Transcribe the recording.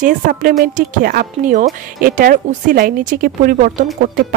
যে সাপ্লিমেন্টটি খেয়ে আপনিও এটার উসিলায় নিজেকে পরিবর্তন করতে পারেন।